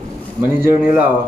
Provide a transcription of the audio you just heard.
Manager nila oh.